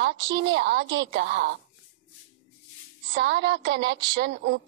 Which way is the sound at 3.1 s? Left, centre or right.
Right.